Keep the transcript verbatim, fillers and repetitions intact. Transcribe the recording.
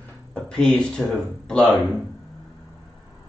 appears to have blown.